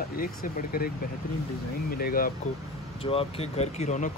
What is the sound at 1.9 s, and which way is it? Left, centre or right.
Speech, left.